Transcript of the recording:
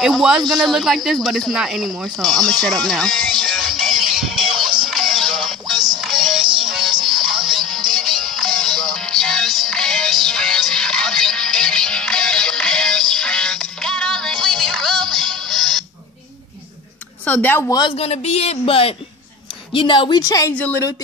It was gonna look like this, but it's not anymore, so I'm gonna shut up now. So that was gonna be it, but you know, we changed a little thing.